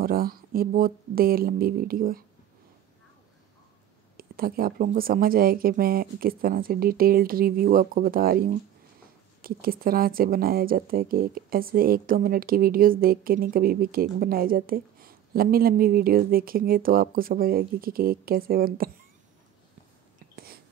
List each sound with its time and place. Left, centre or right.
0.0 s speech: right
4.2 s speech: right
20.3 s whispering: right